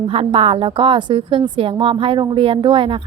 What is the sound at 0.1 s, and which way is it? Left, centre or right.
A woman's voice, right.